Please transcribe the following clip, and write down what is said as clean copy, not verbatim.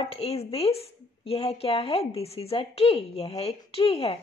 What is this? यह क्या है? This is a tree. यह एक ट्री है।